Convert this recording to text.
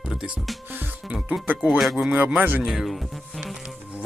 Притиснути. Ну, тут такого, якби ми обмежені.